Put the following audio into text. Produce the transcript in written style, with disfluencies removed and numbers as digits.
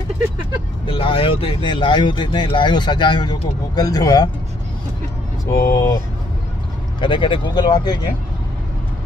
لاهيو ته انهي لاهيو ته انهي لاهيو سجايو جيڪو گوگل جو آ، سو ڪڏهن ڪڏهن گوگل واقعي ائين.